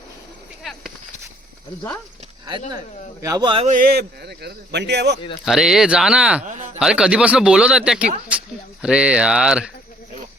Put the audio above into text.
अरे जा. ए बंटी आहे बघ. अरे ए, जा ना. अरे कधीपासून बोलवत आहेत त्या की. अरे यार.